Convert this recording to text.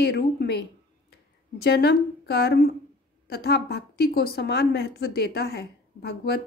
के रूप में जन्म, कर्म तथा भक्ति को समान महत्व देता है। भगवत।